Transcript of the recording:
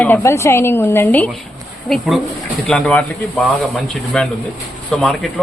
Double shining ఉందండి. ఇప్పుడు ఇట్లాంటి వాటికి బాగా మంచి డిమాండ్ ఉంది. సో మార్కెట్ లో.